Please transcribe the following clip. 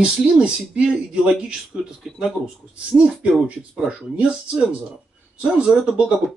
Несли на себе идеологическую, так сказать, нагрузку. С них, в первую очередь, спрашиваю, не с цензоров. Цензор это был как бы